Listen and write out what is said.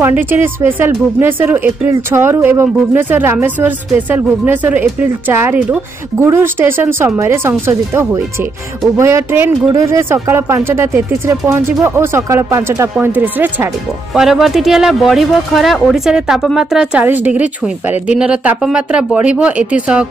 Pondicherry special ଭୁବନେଶ୍ୱରରୁ April 6ରୁ ଏବଂ Bhubaneswar Rameswar special ଭୁବନେଶ୍ୱରରୁ ଏପ୍ରିଲ 4ରୁ ଗୁଡୁର ଷ୍ଟେସନ ସମୟରେ ସଂଶୋଧିତ ହୋଇଛି। ଉଭୟ ଟ୍ରେନ୍ ଗୁଡୁରରେ ସକାଳ 5ଟା 33ରେ ପହଞ୍ଚିବ ଓ ସକାଳ 5ଟା 35ରେ ଛାଡ଼ିବ। ପରବର୍ତ୍ତୀଟି ହେଲା, ବଢ଼ିବ ଖରା, ଓଡ଼ିଶାରେ ତାପମାତ୍ରା 40 ଡିଗ୍ରୀ ଛୁଇଁପାରେ। ଦିନର ତାପମାତ୍ରା ବଢ଼ିବ। ଏଥିସହ।